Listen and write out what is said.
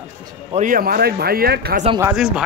और ये हमारा एक भाई है खासम खास, इस भाई।